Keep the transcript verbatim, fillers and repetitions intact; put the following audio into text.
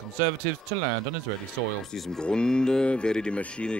Conservatives to land on Israeli soil. Aus diesem Grunde werde die Maschine.